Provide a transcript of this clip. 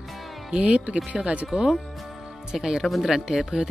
예쁘게 피어가지고 제가 여러분들한테 보여드릴.